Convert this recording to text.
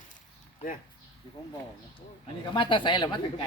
เนี่ยที่ผมบอกนะ อันนี้ก็มาแตาใสแหละมาแตาไกล